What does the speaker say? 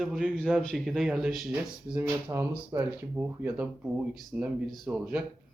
Buraya güzel bir şekilde yerleşeceğiz. Bizim yatağımız belki bu ya da bu, ikisinden birisi olacak.